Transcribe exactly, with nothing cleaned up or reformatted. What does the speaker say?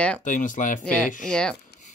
Yeah. Demon Slayer fish. Yeah, yeah.